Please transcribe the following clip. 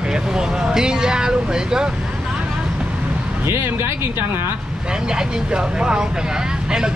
Chuyên gia luôn thiệt á. Vậy em gái Kiên Trần hả? Em gái Kiên Trần phải không? Em là.